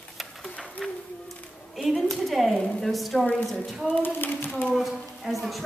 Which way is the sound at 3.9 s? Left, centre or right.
Left.